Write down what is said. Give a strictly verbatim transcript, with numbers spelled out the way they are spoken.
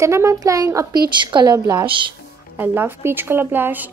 Then I'm applying a peach color blush. I love peach color blush.